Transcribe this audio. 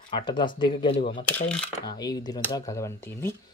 8002 ගැලුවා මතකයිනේ. ඒ විදිහටම තමයි ගලවන්න තියෙන්නේ.